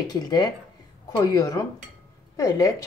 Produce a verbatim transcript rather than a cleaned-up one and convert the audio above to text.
Şekilde koyuyorum. Böyle.